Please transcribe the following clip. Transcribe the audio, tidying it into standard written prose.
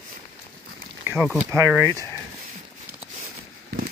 Chalcopyrite.